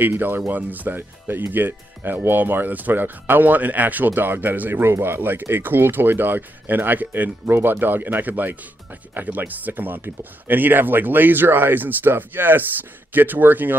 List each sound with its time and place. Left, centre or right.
0.0 s speech: right